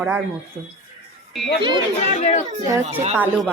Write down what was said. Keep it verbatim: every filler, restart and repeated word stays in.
মতো। এটা হচ্ছে কালো।